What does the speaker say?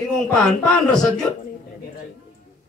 Ingong pan, pan ra sa jud.